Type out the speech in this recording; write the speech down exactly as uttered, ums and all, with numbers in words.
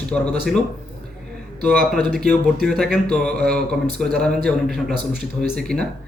হওয়ার কথা ছিল। তো আপনারা যদি কেউ ভর্তি হয়ে থাকেন, তো কমেন্টস করে জানাবেন যে ওরিয়েন্টেশন ক্লাস অনুষ্ঠিত হয়েছে কিনা।